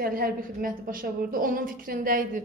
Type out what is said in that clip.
Hərbi xidməti başa vurdu. Onun fikrində idi.